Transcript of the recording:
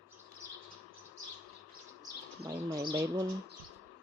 ใบใหม่ใบรุ่น